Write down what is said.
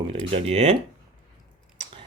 겁니다. 이 자리에.